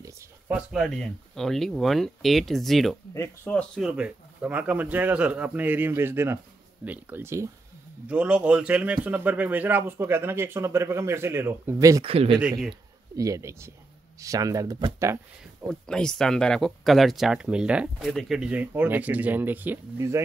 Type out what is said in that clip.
देखिए first class design, only 180, 180 रुपये। धमाका मच जाएगा सर, अपने एरिया में बेच देना। बिल्कुल जी। जो लोग होलसेल में 190 रुपये बेच रहे हैं, आप उसको कह देना कि 190 रुपये का मेरे से ले लो। बिल्कुल। ये देखिए, ये देखिए शानदार दुपट्टा, उतना ही शानदार आपको कलर चार्ट मिल रहा है। ये देखिए डिजाइन, और देखिए डिजाइन, देखिए। डिजाइन।